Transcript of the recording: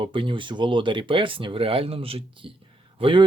Опинюсь у Володарі перснів в реальному житті. Ви